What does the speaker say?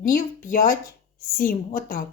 Днів 5-7, отак.